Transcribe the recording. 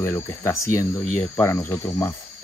De lo que está haciendo y es para nosotros más.